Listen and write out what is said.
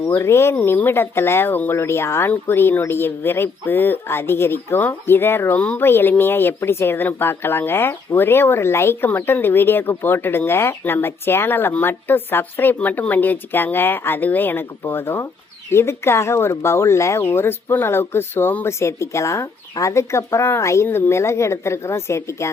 ஒரே நிமிடத்துல உங்களுடைய ஆண்குறியினுடைய விரைப்பு அதிகரிக்கும். இதை ரொம்ப எளிமையா எப்படி செய்யறதுன்னு பார்க்கலாங்க. ஒரே ஒரு லைக்கை மட்டும் இந்த வீடியோக்கு போட்டுடுங்க. நம்ம சேனலை மட்டும் சப்ஸ்கிரைப் மட்டும் பண்ணி வச்சுக்காங்க, அதுவே எனக்கு போதும். இதுக்காக ஒரு பவுலில் ஒரு ஸ்பூன் அளவுக்கு சோம்பு சேர்த்திக்கலாம். அதுக்கப்புறம் 5 மிளகு எடுத்துருக்கிறோம், சேர்த்திக்காங்க.